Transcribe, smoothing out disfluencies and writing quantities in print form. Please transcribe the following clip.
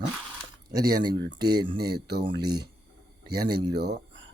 နော်အဲ့ဒီကနေပြီးတော့1 2 3 4ဒီကနေပြီးတော့။